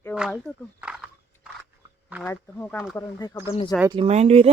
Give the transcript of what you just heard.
એવું હાલતું હતું. હવે આજ તો શું કામ કરવાનું થાય ખબર નહીં. જાય એટલી માંડવી રે.